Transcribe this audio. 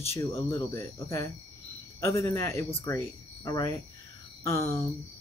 Chew a little bit, okay? Other than that, it was great, all right?